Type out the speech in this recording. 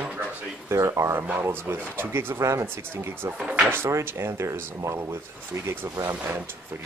There are models with 2 gigs of RAM and 16 gigs of flash storage, and there is a model with 3 gigs of RAM and 32